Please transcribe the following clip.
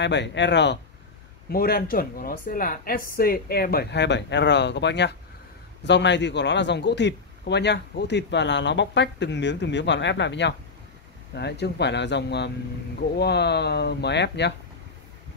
27R. Model chuẩn của nó sẽ là SCE727R các bác nhá. Dòng này thì của nó là dòng gỗ thịt các bác nhá, gỗ thịt và là nó bóc tách từng miếng từng miếng và nó ép lại với nhau. Đấy, chứ không phải là dòng gỗ MF nhá.